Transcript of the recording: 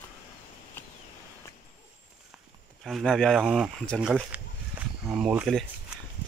Friends मैं अभी आया हूँ जंगल मोल के लिए।